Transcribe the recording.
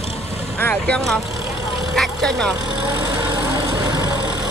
អើចឹងមកកាច់ចេញមក។